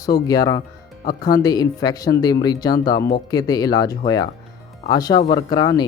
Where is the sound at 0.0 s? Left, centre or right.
Centre.